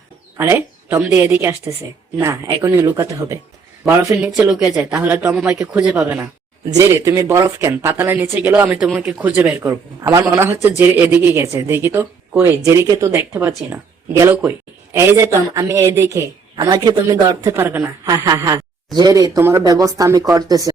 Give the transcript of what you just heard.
আরে টম দিয়ে এদিকে আসতেছে। না, এখনই লুকাতে হবে। বরফের নিচে লুকিয়ে যায়, তাহলে টম আমাকে খুঁজে পাবে না। জেরি, তুমি বরফ কেন, পাতালের নিচে গেলেও আমি তোমাকে খুঁজে বের করবো। আমার মনে হচ্ছে জেরি এদিকে গেছে, দেখি তো কই। জেরিকে তো দেখতে পাচ্ছি না, গেল কই? এই যে টম, আমি এদিকে, আমাকে তুমি ধরতে পারবে না। হা হা হা। জেরি, তোমার ব্যবস্থা আমি করতেছি।